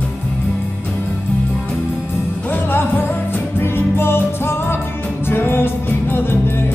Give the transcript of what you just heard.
Well, I heard some people talking just the other day.